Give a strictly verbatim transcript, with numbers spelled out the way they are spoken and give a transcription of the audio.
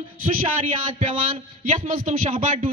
سُہ شعر یاد پیوان یتھ منٛز تِم شہباز۔